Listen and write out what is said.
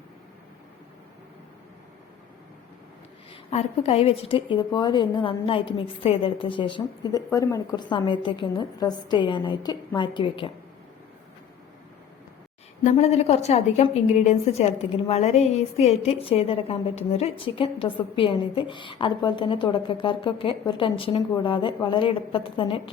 അരപ്പ് കൈ വെച്ചിട്ട് ഇതുപോലെ ഒന്ന് നന്നായിട്ട് മിക്സ് ചെയ്തെടുത്ത ശേഷം ഇത് 1 മണിക്കൂർ സമയത്തേക്കൊന്ന് റെസ്റ്റ് ചെയ്യാനായിട്ട് മാറ്റി വെക്കാം. നമ്മളിതിൽ കുറച്ചധികം ഇൻഗ്രീഡിയൻസ് ചേർത്തെങ്കിലും വളരെ ഈസി ആയിട്ട് ചെയ്തെടുക്കാൻ പറ്റുന്നൊരു ചിക്കൻ റെസിപ്പിയാണിത്. അതുപോലെ തന്നെ തുടക്കക്കാർക്കൊക്കെ ഒരു ടെൻഷനും കൂടാതെ വളരെ എളുപ്പത്തിൽ തന്നെ.